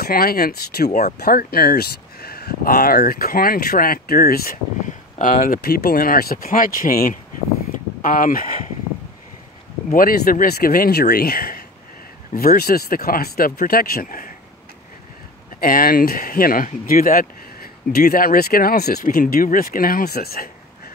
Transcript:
clients, to our partners, our contractors, the people in our supply chain. What is the risk of injury versus the cost of protection? And, you know, do that risk analysis. We can do risk analysis.